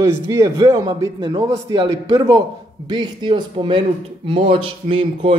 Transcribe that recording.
To jest dvije veoma bitne novosti, ali prvo bih htio spomenut moć meme.